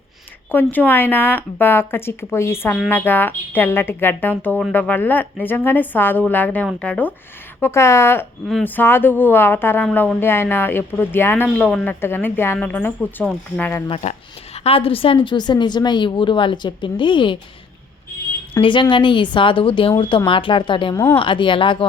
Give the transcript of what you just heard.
కొంచెం ఆయన బక్క చిక్కిపోయి సన్నగా తెల్లటి గడ్డంతో ఉండడం వల్ల నిజంగానే సాధువులాగానే ఉంటాడు. ఒక సాధువు అవతారంలో ఉండి ఆయన ఎప్పుడు ధ్యానంలో ఉన్నట్టుగానే ధ్యానంలోనే కూర్చో ఉంటున్నాడు అనమాట. ఆ దృశ్యాన్ని చూసి నిజమే ఈ ఊరు వాళ్ళు చెప్పింది, నిజంగానే ఈ సాధువు దేవుడితో మాట్లాడతాడేమో, అది ఎలాగో.